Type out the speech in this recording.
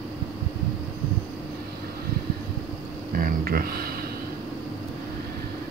And.